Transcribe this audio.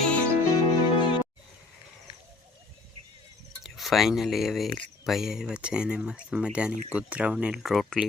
Finally હવે એક ભાઈ આવ્યા છે, એને મસ્ત મજાની કૂતરાઓને રોટલી.